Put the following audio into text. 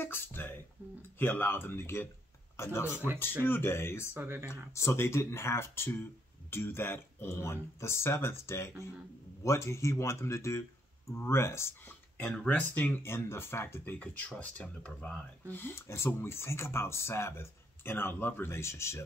Sixth day, he allowed them to get enough for 2 days. So they didn't have to do that on the seventh day. What did he want them to do? Rest. And resting in the fact that they could trust him to provide. And so when we think about Sabbath in our love relationship,